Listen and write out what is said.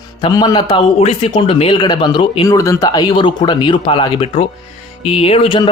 ತಮ್ಮನ್ನ ತಾವು ಉಳಿಸಿಕೊಂಡು ಮೇಲ್ಗಡೆ ಬಂದರು. ಇನ್ನುಳಿದಂಥ ಐವರು ಕೂಡ ನೀರು ಪಾಲಾಗಿ ಬಿಟ್ರು. ಈ 7 ಜನರ.